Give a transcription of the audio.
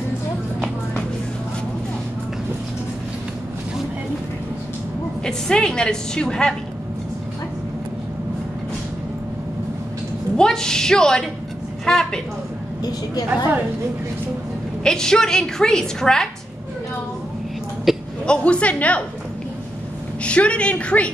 It's saying that it's too heavy. What should happen? It should get lighter. I thought it was increasing. It should increase, correct? No. Oh, who said no? Should it increase?